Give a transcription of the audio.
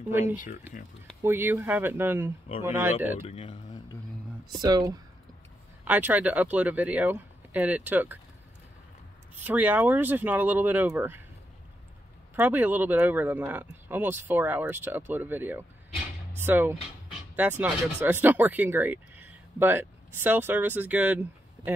When here at the camper. Well, you haven't done what I did. Yeah, I haven't done any of that. So I tried to upload a video and it took 3 hours, if not a little bit over. Probably a little bit over than that. Almost 4 hours to upload a video. So that's not good. So it's not working great. But cell service is good.